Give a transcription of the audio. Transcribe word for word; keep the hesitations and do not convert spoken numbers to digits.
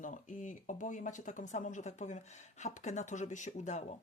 I oboje macie taką samą, że tak powiem, chapkę na to, żeby się udało.